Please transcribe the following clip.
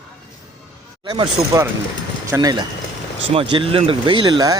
Climate சூப்பராக இருக்குங்க சென்னையில். சும்மா ஜில்லுன்னு இருக்குது, வெயில் இல்லை.